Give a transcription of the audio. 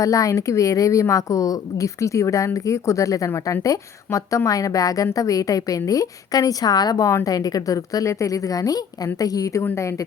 వల్ల ఆయనకి వేరేవి మాకు గిఫ్ట్లు తీయడానికి కుదరలేదనమాట. అంటే మొత్తం ఆయన బ్యాగ్ అంతా వెయిట్ అయిపోయింది. కానీ చాలా బాగుంటాయండి. ఇక్కడ దొరుకుతుందో లేదో తెలియదు కానీ ఎంత హీట్గా ఉంటాయంటే.